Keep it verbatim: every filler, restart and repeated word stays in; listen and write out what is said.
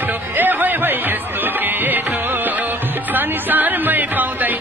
ए होइ होइ यस्तो केटो संसारमै पाउँदैन।